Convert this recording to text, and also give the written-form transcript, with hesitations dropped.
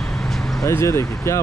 Guys ये देखिए क्या।